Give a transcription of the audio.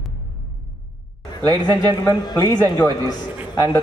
Ladies and gentlemen, please enjoy this. And the